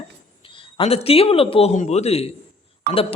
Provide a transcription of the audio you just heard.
அந்த தீவில் போகும்போது அந்த